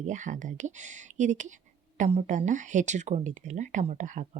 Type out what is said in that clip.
ಹಾಗಾಗಿ ಇದಕ್ಕೆ ಟೊಮೊಟೊನ ಹೆಚ್ಚಿಟ್ಕೊಂಡಿದ್ವಲ್ಲ, ಟೊಮೊಟೊ ಹಾಕೋಣ.